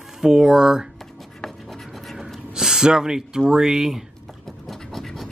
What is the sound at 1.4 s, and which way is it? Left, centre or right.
Rub, centre.